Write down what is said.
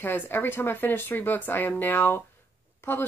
Because every time I finish 3 books, I am now publishing.